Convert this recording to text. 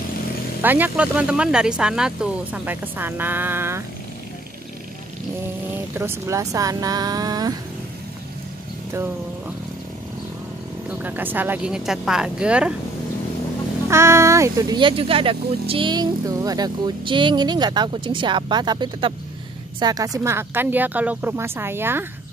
Banyak loh teman-teman, dari sana tuh sampai ke sana. Nih, terus sebelah sana. Tuh. Tuh kakak saya lagi ngecat pagar. Ah, itu dia juga ada kucing. Tuh, ada kucing. Ini nggak tahu kucing siapa, tapi tetap saya kasih makan dia kalau ke rumah saya.